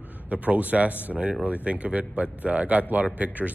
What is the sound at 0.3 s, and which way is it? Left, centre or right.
A man's voice, right.